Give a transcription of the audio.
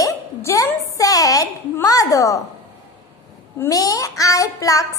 Jim said, "Mother, may I pluck